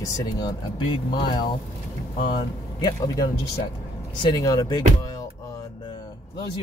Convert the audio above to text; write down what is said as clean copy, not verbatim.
Sitting on a big mile on, yep, I'll be done in just a sec. Sitting on a big mile on those of you.